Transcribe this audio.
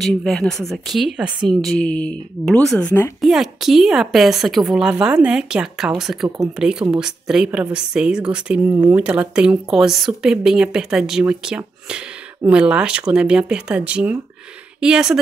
De inverno essas aqui, assim, de blusas, né? E aqui a peça que eu vou lavar, né? Que é a calça que eu comprei, que eu mostrei pra vocês. Gostei muito, ela tem um cose super bem apertadinho aqui, ó. Um elástico, né? Bem apertadinho. E essa